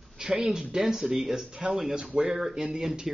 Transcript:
Change density is telling us where in the interior.